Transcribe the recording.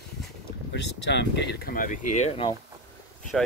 I'll just get you to come over here and I'll show